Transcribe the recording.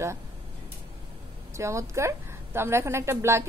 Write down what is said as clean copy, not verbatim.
চমৎকার। তো আমরা এখন একটা ব্ল্যাক।